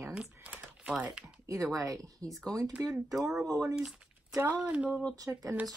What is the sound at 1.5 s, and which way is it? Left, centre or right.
Speech, right.